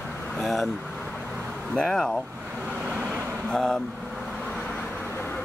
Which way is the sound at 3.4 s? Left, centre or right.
Centre.